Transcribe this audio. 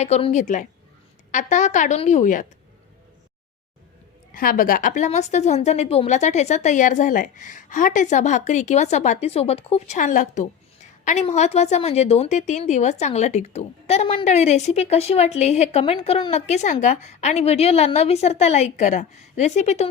करून घेतलाय. आता हा काढून घेऊयात. हा बघा, आपला मस्त झणझणीत बोंबलाचा ठेचा तयार झालाय. हा ठेचा भाकरी किंवा चपातीसोबत खूप छान लागतो आणि महत्त्वाचं म्हणजे 2 ते 3 दिवस चांगला टिकतो. तर मंडळी, रेसिपी कशी वाटली हे कमेंट करून नक्की सांगा आणि व्हिडिओला न विसरता लाईक करा. रेसिपी.